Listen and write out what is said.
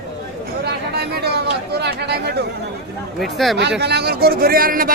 মিটছে মিটে। গরু ধরে আর না।